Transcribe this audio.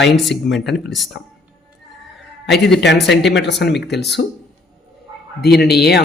Line segment అని పిలుస్తాం. అయితే ఇది 10 సెంటీమీటర్స్ అని మీకు తెలుసు. దీనిని ఏ